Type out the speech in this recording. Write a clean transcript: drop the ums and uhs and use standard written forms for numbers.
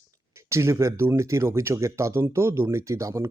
টিউলিপের দুর্নীতির অভিযোগের তদন্ত দুর্নীতি দমন।